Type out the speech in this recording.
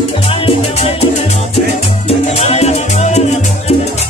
Que baile, que baile, que baile la boda, la mujer.